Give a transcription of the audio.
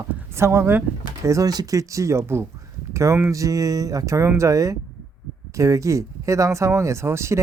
상황을 개선시킬지 여부, 경영자의 계획이 해당 상황에서 실행.